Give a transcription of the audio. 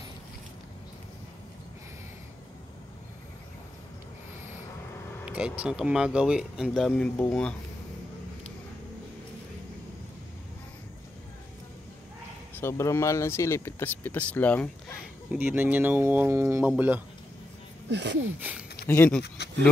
Kahit saan ka magawi, ang daming bunga. Sobrang mahal ng sili, pitas-pitas lang. Hindi na niya nangunguhang mamula. Ayan.